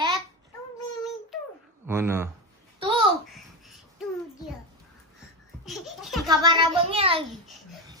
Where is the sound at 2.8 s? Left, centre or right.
Centre.